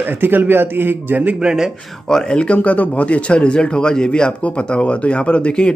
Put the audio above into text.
Ethical भी आती है, एक जेनरिक ब्रांड है, और एल्कम का तो बहुत ही अच्छा रिजल्ट होगा, ये भी आपको पता होगा। तो यहाँ पर आप देखेंगे।